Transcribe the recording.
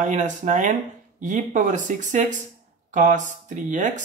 Minus 9 e power 6x cos 3x.